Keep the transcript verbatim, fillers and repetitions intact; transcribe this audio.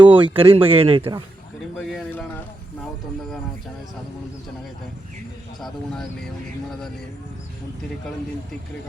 ನೀವು ಈ ಕರಿನ ಬಗ್ಗೆ ಏನು ಹೇಳ್ತೀರಾ? ಕರಿನ ಬಗ್ಗೆ ಏನಿಲ್ಲ ಅಣ್ಣ, ನಾವು ತಂದಾಗ ನಾವು ಚೆನ್ನಾಗಿ ಸಾಧು ಗುಣದಲ್ಲಿ ಚೆನ್ನಾಗೈತೆ. ಸಾಧು ಗುಣ ಆಗಲಿ, ಒಂದು ಇದು ಮಾಡೋದಾಗಲಿ, ಒಂದು ತಿರಿ ಕಳಂದಿನ ತಿಕ್ರಿ.